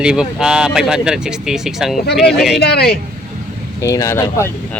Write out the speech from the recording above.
566 ang binibigay. Hina daw.